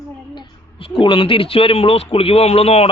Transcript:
സ്കൂളിൽ നിന്ന് തിരിച്ചു വരുമ്പോഴും സ്കൂളിലേക്ക് പോകുമ്പോഴും.